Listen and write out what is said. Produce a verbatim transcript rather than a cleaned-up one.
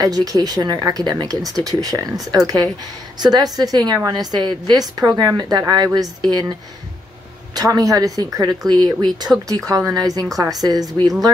Education or academic institutions, okay? So that's the thing I want to say. This program that I was in taught me how to think critically. We took decolonizing classes. We learned.